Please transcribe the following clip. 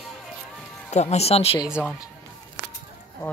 Got my sunshades on.